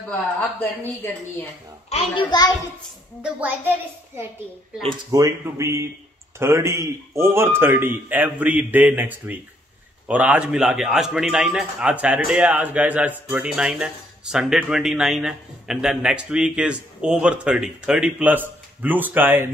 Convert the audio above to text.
अब गर्मी ही गर्मी है। And you guys, the weather is 30 plus. It's going to be 30, over 30 every day next week. और आज मिला के, आज 29 है, आज सैटरडे है, आज गाइस आज 29 है, संडे 29 है, and then next week is over 30, 30 plus, blue sky.